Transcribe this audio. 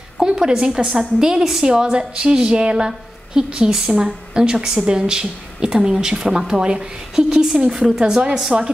Como por exemplo essa deliciosa tigela riquíssima, antioxidante e também anti-inflamatória, riquíssima em frutas. Olha só, aqui.